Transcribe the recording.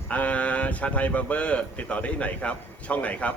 ชาไทยบาร์เบอร์ติดต่อได้ที่ไหนครับ ช่องไหนครับ